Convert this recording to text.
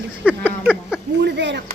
ஆமா. 3 பேரும்.